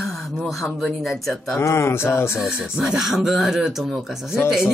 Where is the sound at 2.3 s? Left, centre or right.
Centre.